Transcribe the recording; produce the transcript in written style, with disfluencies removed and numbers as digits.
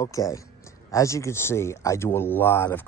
Okay, as you can see, I do a lot of